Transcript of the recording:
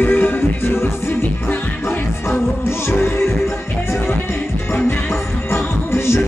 When it used to be 9 years old, yeah, and nights are always.